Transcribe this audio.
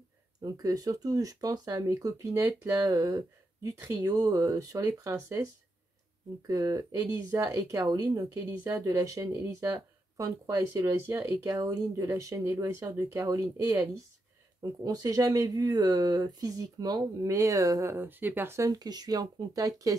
Donc surtout, je pense à mes copinettes là du trio sur les princesses. Donc Elisa et Caroline. Donc Elisa de la chaîne Elisa Point de Croix et ses loisirs et Caroline de la chaîne Les loisirs de Caroline et Alice. Donc on s'est jamais vu physiquement, mais c'est des personnes que je suis en contact.